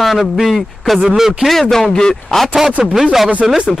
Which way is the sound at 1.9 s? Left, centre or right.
Centre.